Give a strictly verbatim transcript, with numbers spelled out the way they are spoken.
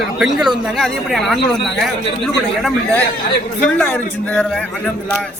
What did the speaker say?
பெண்கள் வந்தாங்க, அதிகப்படியான ஆண்கள் வந்தாங்க. உள்ளுக்குள்ள இடம் இல்லை, ஃபுல்லாக இருந்துச்சு இந்த தடவை. அல்ஹம்துலில்லாஹ்.